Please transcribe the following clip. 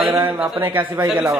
रहा है अपने कैसी भाई के अलावा।